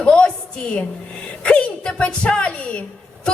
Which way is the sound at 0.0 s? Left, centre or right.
Left.